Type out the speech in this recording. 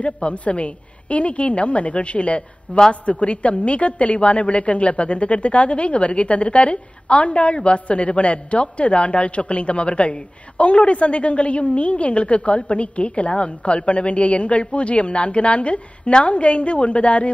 சிறப்பம்சமே. இன்னைக்கு நம்ம நிகழ்ச்சியில வாஸ்து குறித்த மிக தெளிவான விளக்கங்களை பகிர்ந்துக்கிறதுக்காகவே இங்க வருகை தந்திருக்காரு ஆண்டாள் வாஸ்து நிறுவனர் டாக்டர் ஆண்டாள் சொக்கலிங்கம் அவர்கள். உங்களுடைய சந்தேகங்களையும் நீங்க எங்களுக்கு கால் பண்ணி கேட்கலாம். கால் பண்ண வேண்டிய எண்கள் 044 4596.